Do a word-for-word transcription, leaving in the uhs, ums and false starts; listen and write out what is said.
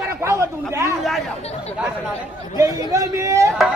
கோவம் வந்து உனக்கு? யாரு நானு? தெய்வமே.